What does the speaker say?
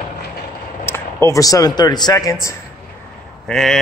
Over 7:30 seconds. And